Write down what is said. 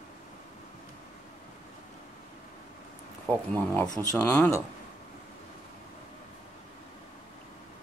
Foco manual funcionando, ó.